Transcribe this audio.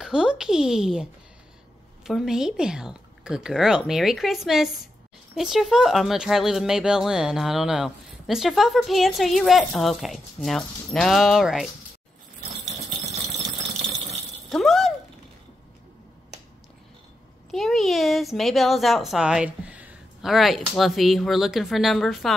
Cookie for Maybelle. Good girl. Merry Christmas. Mr. Fo, I'm going to try leaving Maybelle in. I don't know. Mr. Fufferpants, are you ready? Oh, okay. No. No, all right. Come on. There he is. Maybelle's outside. All right, Fluffy. We're looking for number 5.